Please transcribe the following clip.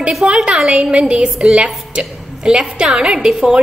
Default alignment is left. Left ആണ് default.